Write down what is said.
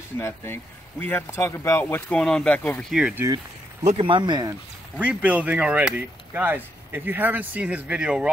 That thing. We have to talk about what's going on back over here, dude. Look at my man, rebuilding already. Guys, if you haven't seen his video,